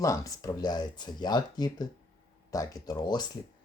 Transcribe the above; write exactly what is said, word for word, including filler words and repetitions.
Справляються як діти, так і дорослі.